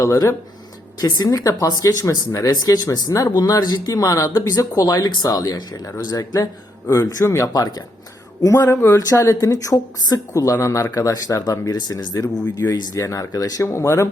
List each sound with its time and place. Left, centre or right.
0.0 s a woman's voice: left
2.5 s speech: left
8.4 s a woman's voice: left
13.0 s speech: left
13.7 s a woman's voice: left